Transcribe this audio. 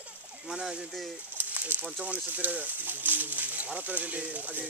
ମାନେ ଯେମିତି ପଞ୍ଚମ ଅନୁଚ୍ଛେଦରେ ଭାରତରେ ଯେମିତି ଆଜି।